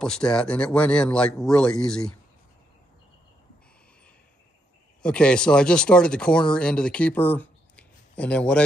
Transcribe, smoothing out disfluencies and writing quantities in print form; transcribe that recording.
Applistat, and it went in like really easy. Okay, so I just started the corner into the keeper, and then what I